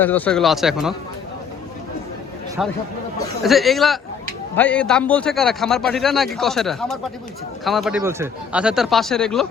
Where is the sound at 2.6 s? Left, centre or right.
Centre.